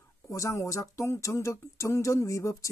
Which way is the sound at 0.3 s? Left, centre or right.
Left.